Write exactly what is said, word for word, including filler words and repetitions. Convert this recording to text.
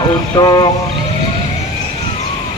Untuk.